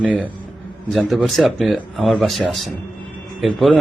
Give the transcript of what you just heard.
জানতে পারছি আপনি আমার বাসায় আসেন। এরপরে।